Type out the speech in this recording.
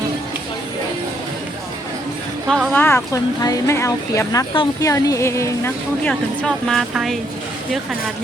เพราะว่าคนไทยไม่เอาเปรียบนักท่องเที่ยวนี่เอง นักท่องเที่ยวถึงชอบมาไทยเยอะขนาด